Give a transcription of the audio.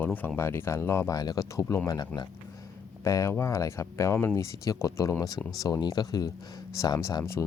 Volume ฝั่ง buy โดยการล่อ buy แล้วก็ทุบลงมาหนักๆ แปลว่าอะไรครับ แปลว่ามันมีสิทธิ์ที่จะกดตัวลงมาถึงโซนนี้ก็คือ 330